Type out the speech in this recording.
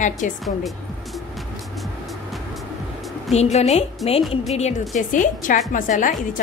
Add చేసుకోండి. దీంట్లోనే main ingredient వచ్చేసి చాట్ మసాలా. ఇది.